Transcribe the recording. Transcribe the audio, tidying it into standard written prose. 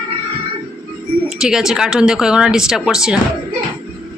ঠিক আছে, কার্টুন দেখো, এখন আর ডিস্টার্ব করছি না।